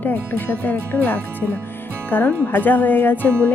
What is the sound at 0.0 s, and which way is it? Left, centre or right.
Speech, left.